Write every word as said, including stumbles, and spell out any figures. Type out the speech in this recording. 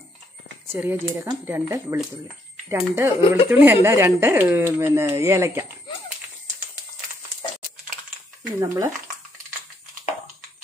ചെറിയ ജീരകം, രണ്ട് വെളുത്തുള്ളി, രണ്ട് വെളുത്തുള്ളിയല്ല രണ്ട് പിന്നെ ഏലക്ക. ഇനി നമ്മൾ